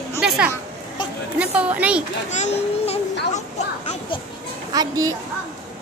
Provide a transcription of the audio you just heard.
Best tak? Kenapa awak naik? Adik. Adik.